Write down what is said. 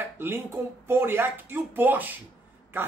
Lincoln, Pontiac e o Porsche.